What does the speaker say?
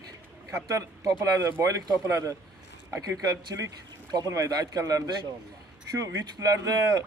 Kaptar topiladi, boylik topiladi. Aka-ukachilik topilmaydi aytganlaridek. Shu YouTube'larda.